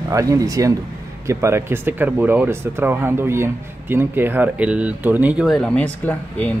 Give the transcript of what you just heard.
Alguien diciendo que para que este carburador esté trabajando bien, tienen que dejar el tornillo de la mezcla en